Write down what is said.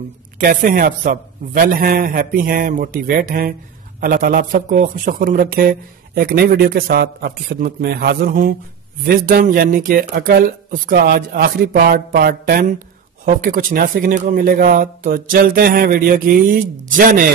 कैसे हैं आप सब? वेल हैं, हैप्पी हैं, मोटिवेट हैं। अल्लाह ताला आप सबको खुश खुर्रम रखे। एक नई वीडियो के साथ आपकी खिदमत में हाजिर हूँ। विजडम यानी कि अकल, उसका आज आखिरी part, part 10। Hope के कुछ नया सीखने को मिलेगा। तो चलते हैं वीडियो की जानिब।